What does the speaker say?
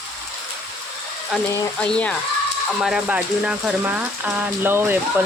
અને અહીંયા અમારા બાજુના ઘરમાં આ લવ એપલ.